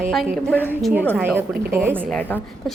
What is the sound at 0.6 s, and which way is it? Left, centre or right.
A woman's voice, centre.